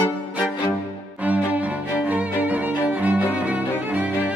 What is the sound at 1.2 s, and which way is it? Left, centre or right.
Music, right.